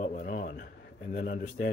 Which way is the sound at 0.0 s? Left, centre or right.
Left.